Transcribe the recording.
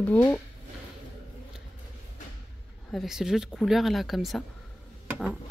Beau. Avec ce jeu de couleurs là comme ça. Hein.